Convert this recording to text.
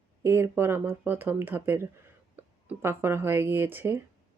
এরপর আমার প্রথম ধাপের পাকোড়া হয়ে গিয়েছে।